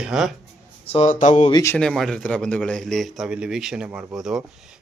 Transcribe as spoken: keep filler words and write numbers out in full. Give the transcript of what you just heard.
ಹಾಂ, ಸೊ ತಾವು ವೀಕ್ಷಣೆ ಮಾಡಿರ್ತೀರ ಬಂಧುಗಳೇ, ಇಲ್ಲಿ ತಾವಿಲ್ಲಿ ವೀಕ್ಷಣೆ ಮಾಡ್ಬೋದು.